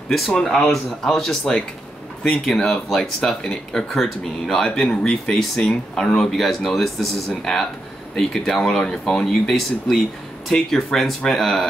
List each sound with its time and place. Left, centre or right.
0.4 s speech: centre
6.3 s speech: centre
8.5 s speech: centre
8.8 s speech: centre